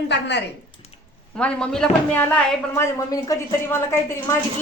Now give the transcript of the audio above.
टाकणार आहे. माझ्या मम्मीला पण मिळाला आहे, पण माझ्या मम्मीने कधीतरी मला काहीतरी मागितलं.